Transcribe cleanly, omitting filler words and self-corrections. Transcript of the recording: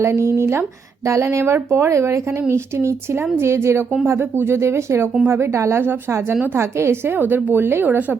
নিয়ে নিলাম। ডালা নেওয়ার পর এবার এখানে মিষ্টি নিচ্ছিলাম। যে যেরকমভাবে পুজো দেবে সেরকমভাবে ডালা সব সাজানো থাকে, এসে ওদের বললেই ওরা সব।